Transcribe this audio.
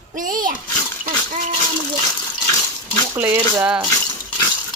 மூக்கில் ஏறுதா?